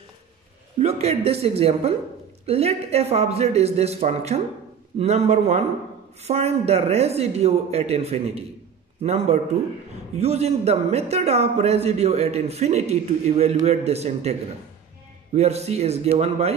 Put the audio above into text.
Look at this example. Let f of z is this function. Number 1, find the residue at infinity. Number 2, using the method of residue at infinity to evaluate this integral, where c is given by.